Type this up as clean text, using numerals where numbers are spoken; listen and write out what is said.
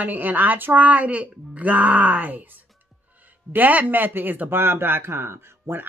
And I tried it, guys. That method is thebomb.com. When